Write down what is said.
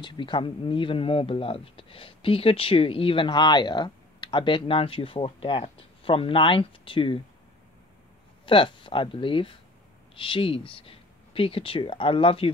To become even more beloved. Pikachu even higher. I bet none of you thought that. From 9th to 5th, I believe. Jeez. Pikachu, I love you.